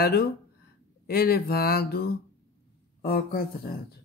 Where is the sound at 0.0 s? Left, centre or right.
Left.